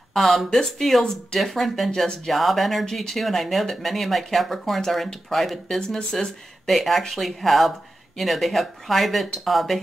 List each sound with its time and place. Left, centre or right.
0.1 s speech: centre
5.8 s speech: centre
6.6 s speech: centre